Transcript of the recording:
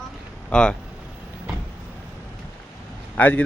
हय, आयज.